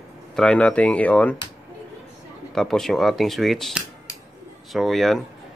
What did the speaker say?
Try natin i-on. Tapos yung ating switch. So yan.